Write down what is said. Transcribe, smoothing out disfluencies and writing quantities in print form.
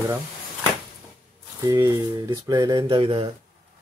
TV டிஸ்பிளேயில் எந்தவித